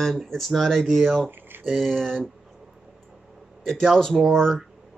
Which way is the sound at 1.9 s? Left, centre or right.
Centre.